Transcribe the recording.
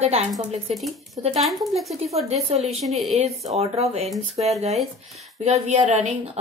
The time complexity. So the time complexity for this solution is order of n square, guys, because we are running